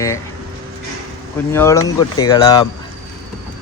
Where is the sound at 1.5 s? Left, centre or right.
Centre.